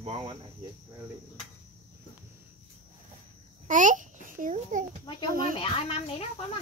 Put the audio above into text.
បងហ្នឹងនិយាយលេង Ấy xíu. មកចុះមកម៉ែឲ្យម៉ាំនេះណាកូនមក។